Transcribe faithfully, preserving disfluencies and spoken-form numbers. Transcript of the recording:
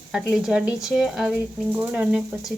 આટલી જાડી છે આવી રીતની ગોળ અને પછી.